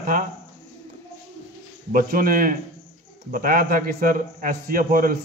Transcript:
था। बच्चों ने बताया था कि सर HCF और।